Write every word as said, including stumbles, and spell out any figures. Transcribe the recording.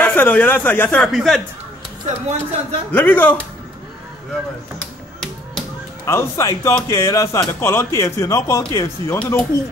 That's it, yeah, that's it. You have to represent. Seven one, son, son. Let me go. Yeah, man. Outside talk here, that's the call out K F C, not call K F C. I want to know who.